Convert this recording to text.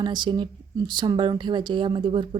असे नीट सांभाळून ठेवायचे. यामध्ये भरपूर.